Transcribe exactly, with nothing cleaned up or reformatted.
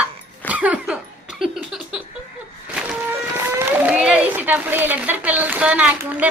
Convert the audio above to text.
Video తీసేటప్పుడు వీళ్ళిద్దరు పిల్లలతో నాకు ఉండే.